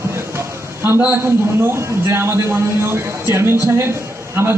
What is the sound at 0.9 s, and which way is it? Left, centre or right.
A man's voice, right.